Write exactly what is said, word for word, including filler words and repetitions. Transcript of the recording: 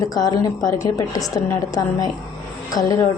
కార్లని పరుగు పెట్టిస్తున్నాడు తన్మయ్. కళ్ళు రోడ్డు.